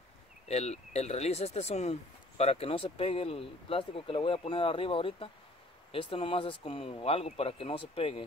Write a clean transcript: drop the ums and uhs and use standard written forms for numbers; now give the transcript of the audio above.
El release este es un, para que no se pegue el plástico que le voy a poner arriba ahorita. Este nomás es como algo para que no se pegue.